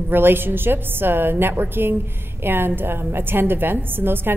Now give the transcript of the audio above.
Relationships, networking, and attend events and those kinds.